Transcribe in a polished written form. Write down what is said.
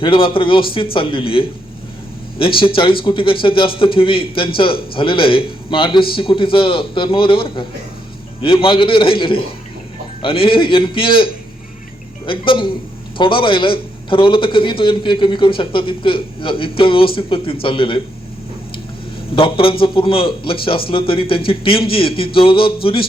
फेड मात्र व्यवस्थित चाललेली आहे. 140 कोटीपेक्षा जास्त ठेवी त्यांच्या झालेल्या आहे. मग 250 कोटीचा टर्नओव्हर आहे बरं का, हे मागे नाही राहिलेले. आणि NPA एकदम थोडा राहिला. ठरवलं तर कधी तो NPA कमी करू शकतात, इतकं इतकं व्यवस्थित पद्धतीने चाललेलं आहे. डॉक्टरांचं पूर्ण लक्ष असलं तरी त्यांची टीम जी आहे ती जवळजवळ जुनीच.